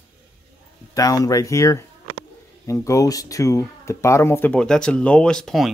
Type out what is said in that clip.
Down right here and goes to the bottom of the board. That's the lowest point.